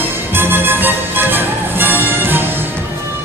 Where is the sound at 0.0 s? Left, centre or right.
Right.